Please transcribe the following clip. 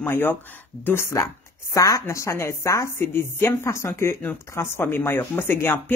Manyòk dous la. Sa, nan chanèl sa, se dezyèm fason ke nou transfòme manyòk. Mwen se gen anpil.